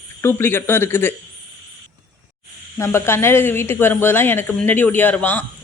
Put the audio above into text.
டூப்ளிகேட்டும் இருக்குது. நம்ம கண்ணழகு வீட்டுக்கு வரும்போதெல்லாம் எனக்கு முன்னாடி ஒடியாருவான்.